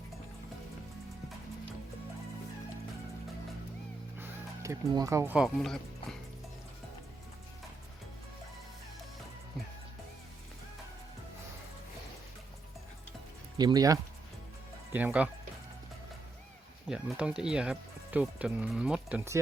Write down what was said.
เก็บงัวเข้าคอกหมดแล้วครับ อิ่มหรือยัง กิ๋นน้ำก่อ เอี้ย มันต้องจะเอี้ยครับ จูบจ๋นหมดจ๋นเสี้ยง